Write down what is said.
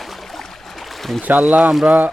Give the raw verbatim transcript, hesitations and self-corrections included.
ইনশাল্লাহ আমরা।